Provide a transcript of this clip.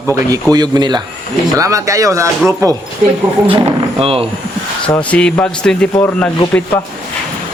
Po kay gikuyog mi nila. Salamat kayo sa grupo. Oh. So si Bugs 24 naggupit pa.